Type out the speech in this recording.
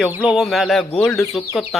எவ்வளவோ மேல, கோல்டு சுக்க.